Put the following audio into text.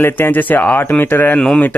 लेते हैं, जैसे 8 मीटर है, 9 मीटर।